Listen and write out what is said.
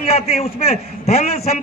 जाती है, उसमें धन।